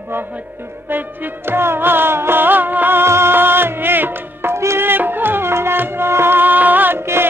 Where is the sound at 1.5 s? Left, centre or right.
Right.